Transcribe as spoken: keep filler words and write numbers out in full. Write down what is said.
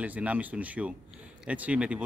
Δυνάμεις του νησιού. Έτσι, με τη